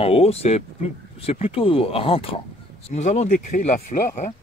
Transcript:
En haut, c'est plutôt rentrant. Nous allons décrire la fleur. Hein.